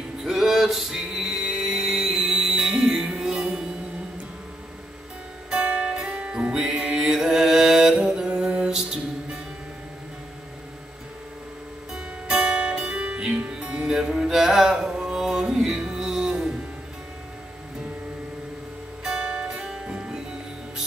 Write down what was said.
You could see you the way that others do, you'd never doubt you the way you.